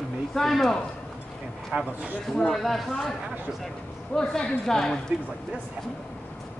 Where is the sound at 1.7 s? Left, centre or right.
Right.